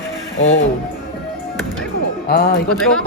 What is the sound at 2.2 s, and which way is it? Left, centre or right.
Speech, left.